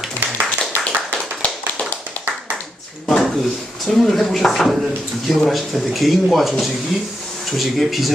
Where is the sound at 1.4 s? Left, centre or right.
Left.